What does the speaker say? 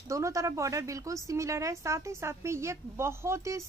दोनों तरफ बॉर्डर बिल्कुल सिमिलर है। साथ ही साथ में ये बहुत ही